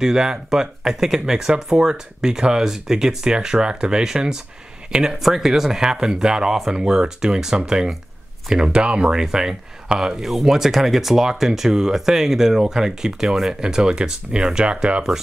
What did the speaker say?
Do that, but I think it makes up for it because it gets the extra activations. And it, frankly, doesn't happen that often where it's doing something, you know, dumb or anything. Once it kind of gets locked into a thing, then it'll kind of keep doing it until it gets, you know, jacked up or